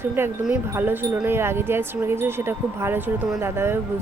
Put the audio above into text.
আইসক্রিমটা একদমই ভালো ছিল না। এর আগে যে আইসক্রিমটা খেয়েছি সেটা খুব ভালো ছিল, তোমার দাদাভাই।